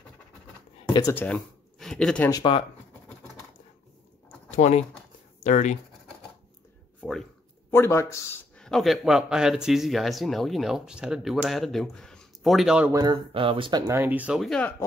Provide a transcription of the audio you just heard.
It's a 10. It's a 10 spot. 20, 30, 40. 40 bucks. Okay, well, I had to tease you guys. You know, just had to do what I had to do. $40 winner. We spent 90, so we got